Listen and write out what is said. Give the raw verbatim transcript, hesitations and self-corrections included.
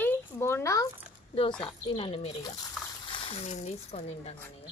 బోండా దోశ తినండి మీరు ఇక, మేము తీసుకొని తింటాం కానీ ఇక.